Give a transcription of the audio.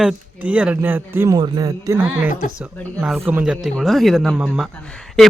ಅತ್ತಿ, ಎರಡನೇ ಅತ್ತಿ, ಮೂರನೇ ಅತ್ತಿ, ನಾಲ್ಕನೇ ಅತ್ತಿ. ಸೊ ನಾಲ್ಕು ಮಂದಿ ಅತ್ತಿಗಳು. ಇದು ನಮ್ಮಮ್ಮ. ಏ.